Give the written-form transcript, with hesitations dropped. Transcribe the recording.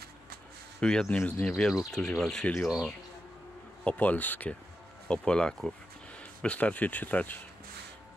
Był jednym z niewielu, którzy walczyli o Polskę, o Polaków. Wystarczy czytać.